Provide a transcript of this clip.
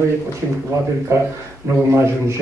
E puțin probabil că nu vom ajunge.